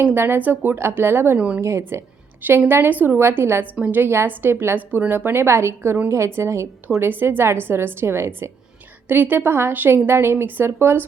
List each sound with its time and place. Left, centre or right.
0.0 s a woman's voice: right
1.4 s a woman's voice: right
1.9 s a woman's voice: right
3.8 s a woman's voice: centre
4.0 s a woman's voice: right
7.1 s a woman's voice: right